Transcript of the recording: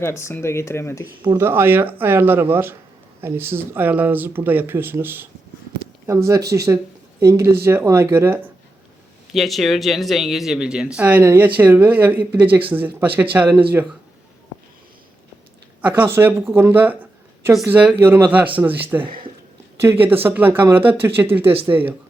Kartısını da getiremedik. Burada ayarları var. Yani siz ayarlarınızı burada yapıyorsunuz. Yalnız hepsi işte İngilizce, ona göre. Ya çevireceğiniz ya İngilizce bileceğiniz. Aynen, ya çevirme ya bileceksiniz. Başka çareniz yok. Akaso'ya bu konuda çok güzel yorum atarsınız işte. Türkiye'de satılan kamerada Türkçe dil desteği yok.